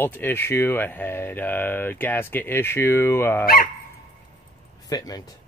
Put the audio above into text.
Bolt issue, I had a gasket issue, fitment.